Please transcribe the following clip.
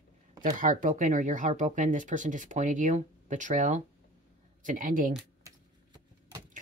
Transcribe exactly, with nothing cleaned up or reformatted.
They're heartbroken or you're heartbroken. This person disappointed you. Betrayal. It's an ending.